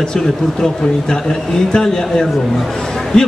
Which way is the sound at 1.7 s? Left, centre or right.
Centre.